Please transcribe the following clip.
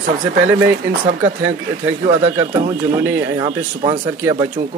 सबसे पहले मैं इन सब का thank you अदा करता हूँ जिन्होंने यहाँ पे स्पॉन्सर किया बच्चों को।